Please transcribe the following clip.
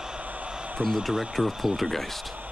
From the director of Poltergeist.